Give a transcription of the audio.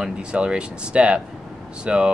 Deceleration step. So.